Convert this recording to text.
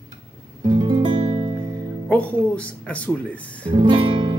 Ojos Azules.